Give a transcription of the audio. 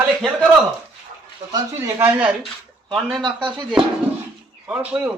ખાલી ખેલ કરો છો. તો તને શું દેખાય છે હાર્યું? સોન ને નાખતા શું દેખાય છે? પણ કોઈ.